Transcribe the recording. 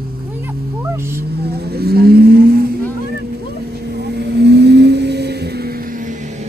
Can we get push? We got a push.